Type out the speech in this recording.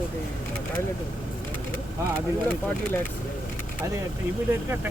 Toilet. అది 40 lakhs. అది ఇమీడియట్గా.